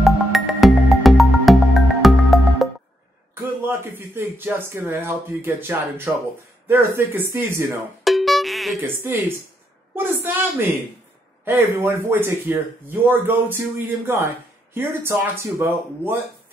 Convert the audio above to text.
Good luck if you think Jeff's gonna help you get Chad in trouble. They're thick as thieves, you know. Thick as thieves? What does that mean? Hey everyone, Wojtek here, your go-to idiom guy, here to talk to you about what